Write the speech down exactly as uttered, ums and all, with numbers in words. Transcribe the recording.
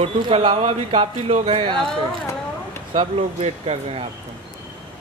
छोटू के अलावा भी काफ़ी लोग हैं यहाँ पे, सब लोग वेट कर रहे हैं आपको।